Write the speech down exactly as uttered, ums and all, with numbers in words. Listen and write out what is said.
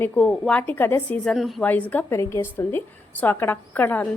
మీకు వాటికి అదే సీజన్ వైజ్గా పెరిగేస్తుంది. సో అక్కడక్కడ.